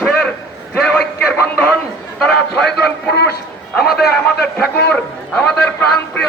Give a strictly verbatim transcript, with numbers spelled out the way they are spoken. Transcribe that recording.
যে ঐক্যের বন্ধন, তারা ছয়জন পুরুষ আমাদের আমাদের ঠাকুর, আমাদের প্রাণপ্রিয়।